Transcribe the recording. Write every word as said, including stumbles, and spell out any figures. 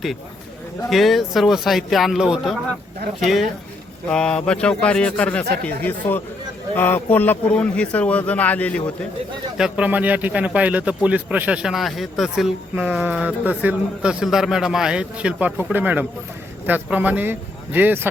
ते हे सर्व साहित्य आणलं होतं. हे अ, बचाव कार्य करण्यासाठी हे सो अ, कोल्हापूरहून हे सर्वजण आलेले होते. त्याचप्रमाणे या ठिकाणी पाहिलं तर पोलीस प्रशासन आहे, तहसील अ, तहसील तहसीलदार मॅडम आहेत, शिल्पा ठोकडे मॅडम, त्याचप्रमाणे जे.